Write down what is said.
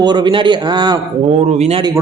ஒரு வினாடி கூட.